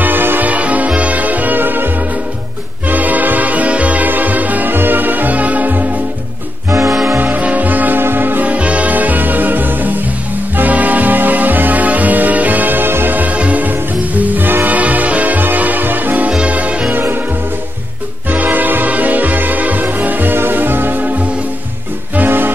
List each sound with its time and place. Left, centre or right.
0.0 s music: right
0.5 s music: right
2.9 s music: right
6.9 s music: centre
7.2 s music: right
8.0 s music: right
16.3 s music: right
16.9 s music: right
18.3 s music: right
22.1 s music: right